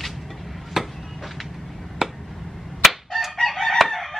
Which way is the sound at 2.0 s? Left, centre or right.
Centre.